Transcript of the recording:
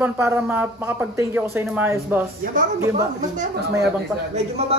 Para makapag-thank you ako sa'yo na maayos, boss. Yabangan mo pa. Mas mayabang. Mas mayabang pa. Medyo mababa.